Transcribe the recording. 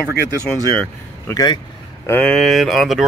Forget this one's there. Okay? And on the door.